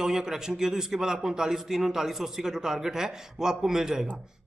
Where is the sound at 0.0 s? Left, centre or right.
Centre.